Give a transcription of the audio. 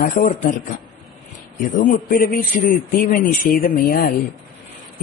ஒருத்தன் இருக்கான். ஏதோ முற்பிறவில் சிறு தீவனி செய்தமையால்.